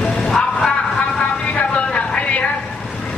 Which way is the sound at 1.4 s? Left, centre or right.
Left.